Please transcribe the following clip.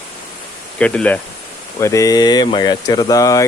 കേട്ടില്ലേ? ഒരേ മഴ, ചെറുതായി.